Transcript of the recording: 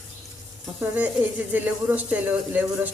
আপনারা এই যে লেবু রসটা, লেবু রস।